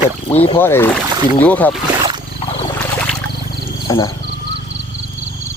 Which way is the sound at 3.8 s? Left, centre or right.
Centre.